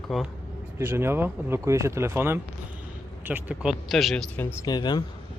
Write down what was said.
Zbliżeniowo, odblokuje się telefonem. Chociaż to kod też jest, więc nie wiem.